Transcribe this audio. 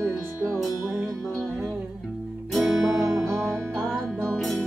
This go in my head, in my heart, I know.